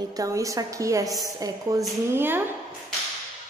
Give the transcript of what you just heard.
Então, isso aqui é cozinha.